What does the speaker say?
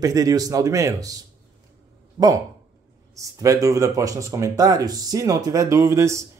Perderia o sinal de menos. Bom, se tiver dúvida, poste nos comentários. Se não tiver dúvidas,